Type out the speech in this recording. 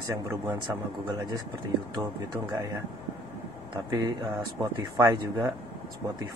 Yang berhubungan sama Google aja seperti YouTube gitu enggak ya. Tapi Spotify juga, Spotify.